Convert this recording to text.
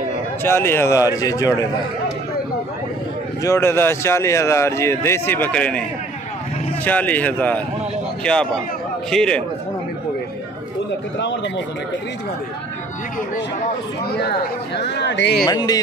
40,000 जी जोड़े दा, जोड़े दा 40,000 जी। देसी बकरे ने 40,000। क्या बात, खीरे। मंडी।